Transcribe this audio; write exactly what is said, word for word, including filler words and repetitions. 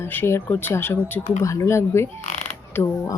Share করছি, আশা করছি খুব ভালো লাগবে। তো।